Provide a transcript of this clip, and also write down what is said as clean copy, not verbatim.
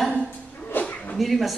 می‌ریم.